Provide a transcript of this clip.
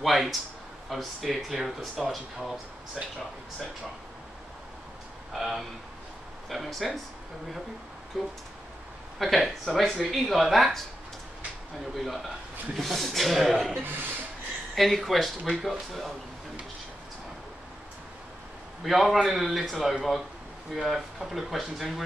Weight, I would steer clear of the starchy carbs, etc., etc. Does that make sense? Everybody happy? Cool. Okay, so basically eat like that, and you'll be like that. Any question? We've got to, hold on, let me just check the time. We are running a little over. We have a couple of questions. Anybody?